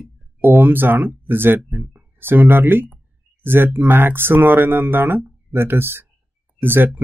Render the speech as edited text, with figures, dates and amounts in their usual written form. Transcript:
Ohms ആണ് Z min. Similarly Z max എന്ന് പറയുന്നത് എന്താണ്? That is Z.